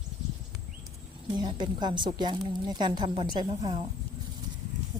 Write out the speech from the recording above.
นี่ค่ะเป็นความสุขอย่างหนึ่งในการทำบอนไซมะพร้าว